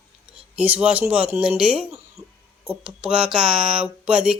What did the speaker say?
నీసు వాసన పోతుందండి. ఉప్పుగా ఉప్పు అది.